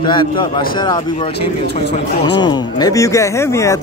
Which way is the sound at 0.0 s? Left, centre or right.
Centre.